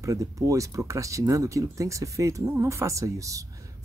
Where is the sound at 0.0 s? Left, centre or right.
Right.